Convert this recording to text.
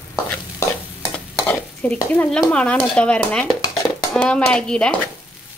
ശരിക്കും നല്ല മണമാണ് കേട്ടോ വരണേ മാഗിയുടെ.